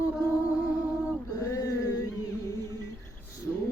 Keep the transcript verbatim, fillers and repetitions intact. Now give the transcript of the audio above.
Папері.